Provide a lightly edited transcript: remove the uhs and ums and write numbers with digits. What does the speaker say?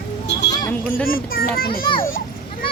ನಮ್ಮ ಗುಂಡನ್ನು ತಿನ್ನಾಕ ಬಂದೈತಿ.